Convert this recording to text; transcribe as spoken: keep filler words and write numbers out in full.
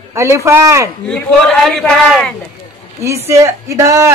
Elephant. E for elephant. ई से इधर।